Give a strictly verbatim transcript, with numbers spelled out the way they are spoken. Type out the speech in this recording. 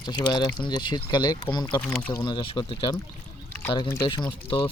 চাষি ভাইয়েরা আছেন যে শীতকালে কমন কার্পু মাছের পোনা চাষ করতে চান, তারা কিন্তু এই সমস্ত।